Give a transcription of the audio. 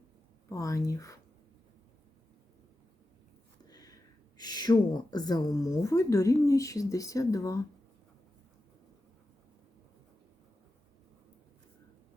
Панів. Що за умовою дорівнює 62.